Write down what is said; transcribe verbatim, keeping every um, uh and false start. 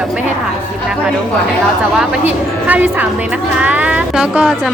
ไม่ให้ถ่ายคลิปนะคะทุกคนเดี๋ยวเราจะว่าไปที่ภาพที่สามเลยนะคะ แล้วก็จะ